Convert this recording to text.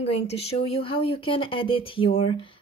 I'm going to show you how you can edit your